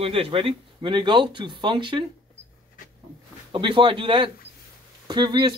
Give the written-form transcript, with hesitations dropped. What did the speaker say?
Doing this, ready? I'm gonna go to function. But before I do that, previous.